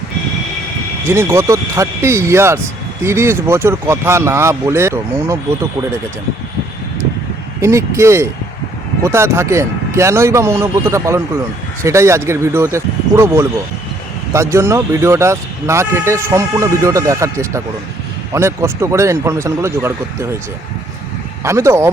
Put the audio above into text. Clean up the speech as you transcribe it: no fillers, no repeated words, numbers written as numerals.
যিনি গত 30 ইয়ার্স, 30 বছর কথা না বলে তো মৌনব্রত করে রেখেছেন। ইনি কে, কোথায় থাকেন, কেনই বা মৌনব্রতটা পালন করলেন, সেটাই আজকের ভিডিওতে পুরো বলবো। তার জন্য ভিডিওটা না কেটে সম্পূর্ণ ভিডিওটা দেখার চেষ্টা করুন। অনেক কষ্ট করে ইনফরমেশানগুলো জোগাড় করতে হয়েছে। আমি তো।